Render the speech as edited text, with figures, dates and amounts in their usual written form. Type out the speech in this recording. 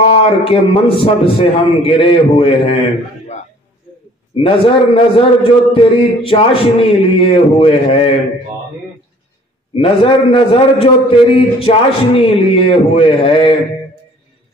के मनसब से हम गिरे हुए हैं। नजर नजर जो तेरी चाशनी लिए हुए है, नजर नजर जो तेरी चाशनी लिए हुए है।